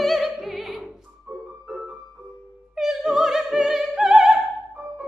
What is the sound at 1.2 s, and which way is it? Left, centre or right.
Music, centre.